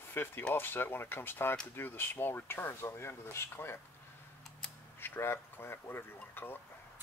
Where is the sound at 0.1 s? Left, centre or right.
Left.